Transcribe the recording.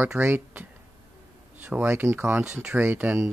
Heart rate so I can concentrate and